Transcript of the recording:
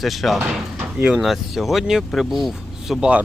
США. І у нас сьогодні прибув Subaru.